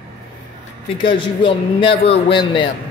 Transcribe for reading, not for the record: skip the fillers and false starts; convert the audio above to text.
Because you will never win them.